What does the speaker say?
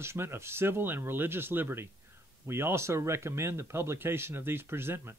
Of civil and religious liberty. We also recommend the publication of these presentments.